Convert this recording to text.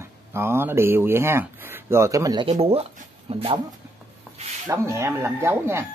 Đó, nó đều vậy ha. Rồi cái mình lấy cái búa mình đóng, đóng nhẹ mình làm dấu nha.